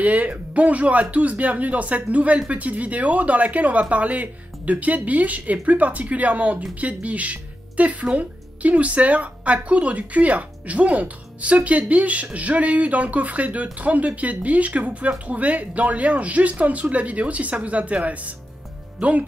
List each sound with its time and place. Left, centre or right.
0.0 s speech: right